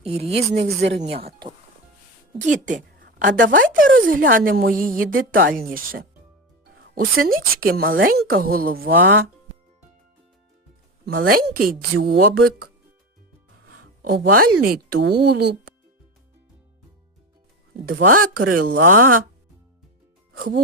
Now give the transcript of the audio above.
І різних зерняток. Діти, а давайте розглянемо її детальніше. У синички маленька голова, маленький дзьобик, овальний тулуб, два крила,